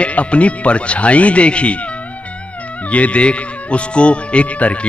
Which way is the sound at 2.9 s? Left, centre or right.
Left.